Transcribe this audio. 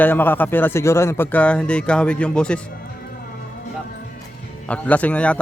Kaya makakapira siguro yun pagka hindi kahawig yung boses. At lasing na yata.